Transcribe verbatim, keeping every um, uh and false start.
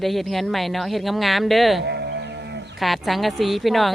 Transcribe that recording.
ได้เฮ็ดเฮือนใหม่เนาะเฮ็ดงามๆเด้อ ขาดสังกะสีพี่น้อง.